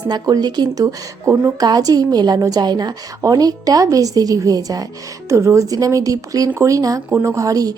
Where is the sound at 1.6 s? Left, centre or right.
Right.